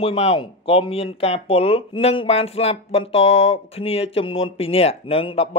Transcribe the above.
1ម៉ោងក៏មានការពុលនិងបានស្លាប់បន្តគ្នាចំនួន2នាក់និង